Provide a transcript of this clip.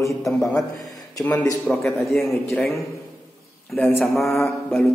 Hitam banget, cuman di sprocket aja yang ngejreng dan sama balut.